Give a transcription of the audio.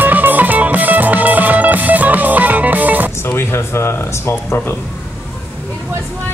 So we have a small problem. It was my